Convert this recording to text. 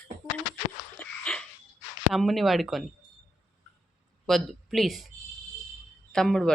తమ్ముని వాడుకొని వద్దు ప్లీజ్, తమ్ముడు.